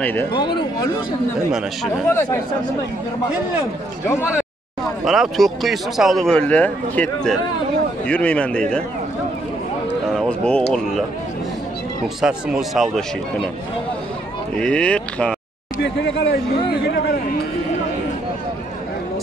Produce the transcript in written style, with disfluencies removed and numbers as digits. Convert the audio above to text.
Edi. Mana shu. Mana 900 so'm savdo bo'ldi, ketdi. Yurmayman deydi. Mana o'zi bu o'g'illar. Ruxsatsiz o'zi savdo shu mana. Betini qarang, yuzligini qarang.